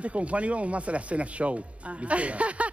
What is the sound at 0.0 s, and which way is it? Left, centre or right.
Speech, right.